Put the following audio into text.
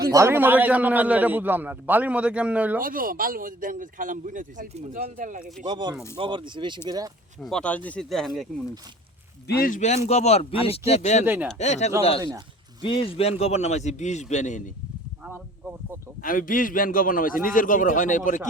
বালির মধ্যে কেমনে হইলো এটা বুঝলাম না, বালির মধ্যে কেমনে হইলো? বালুর মধ্যে দেখেন খালাম বুইনা থইছি কি মনে হইছে। গোবর গোবর দিছে বেশি করে, পটাশ দিছে, দেখেন কি মনে হইছে। 20 ব্যান গোবর, 20টা ব্যান। দেই না, এ ঠাকুরদাস, দেই না। 20 ব্যান গোবর নামাইছি, 20 ব্যান এনে। আমার গোবর কত? আমি 20 ব্যান গোবর নামাইছি, নিজের গোবর হয় নাই পরে।